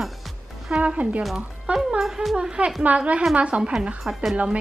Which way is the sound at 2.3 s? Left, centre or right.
Centre.